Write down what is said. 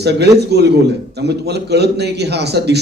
सगळेच गोल गोल आहेत, त्यामुळे तुम्हाला कळत नाही की हा असा दिसतो.